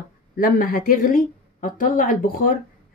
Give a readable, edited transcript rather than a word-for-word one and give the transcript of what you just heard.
لما هتغلي هتطلع البخار.